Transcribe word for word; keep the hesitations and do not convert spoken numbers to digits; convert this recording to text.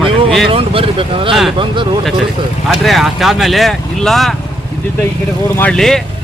ನೀವು ಒಂದ್ ರೌಂಡ್ ಬರ್ರಿ ಬೇಕಂದ್ರೆ ಅಲ್ಲಿ ಬಂದು ರೋಡ್ ತೋರಿಸ್ತೇವೆ. ಆದ್ರೆ ಅಷ್ಟಾದ್ಮೇಲೆ ಇಲ್ಲ, ಇದ್ದಿದ್ದ ಈ ಕಡೆ ರೋಡ್ ಮಾಡಲಿ.